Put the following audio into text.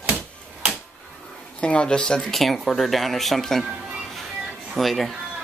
I think I'll just set the camcorder down or something later.